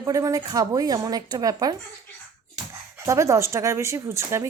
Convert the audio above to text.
পরে মানে খাবোই এমন একটা ব্যাপার। তবে 10 টাকার বেশি ফুচকা আমি।